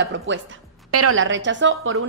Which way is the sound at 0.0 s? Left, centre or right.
Right.